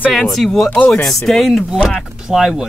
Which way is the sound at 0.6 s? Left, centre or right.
Centre.